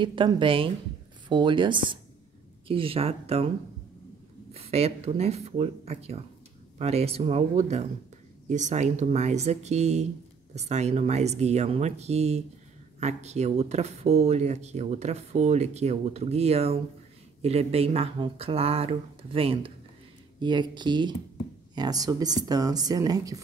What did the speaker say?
E também folhas que já estão feto, né? Folha, aqui, ó, parece um algodão. E saindo mais aqui, tá saindo mais guião aqui. Aqui é outra folha, aqui é outra folha, aqui é outro guião. Ele é bem marrom claro, tá vendo? E aqui é a substância, né, que